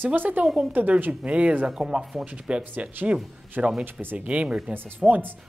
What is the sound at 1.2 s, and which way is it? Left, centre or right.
Speech, right.